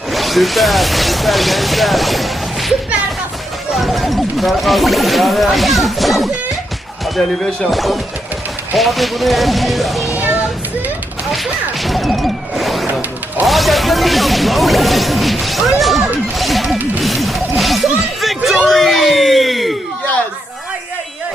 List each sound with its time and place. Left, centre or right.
0.1 s speech: centre
3.8 s speech: centre
11.3 s whoosh: centre
13.4 s speech: centre
15.8 s music: centre